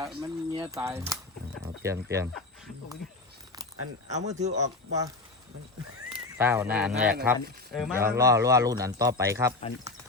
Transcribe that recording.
มันเงี้ยตาย เอาเปลี่ยนเปลี่ยน อันเอามือถือออกบ่ เต้าหน้าอันแรกครับ เออมา เดี๋ยวรอรุ่นอันต่อไปครับ